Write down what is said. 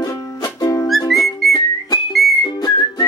(no speech)